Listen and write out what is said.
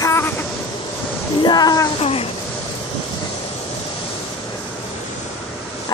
Yeah.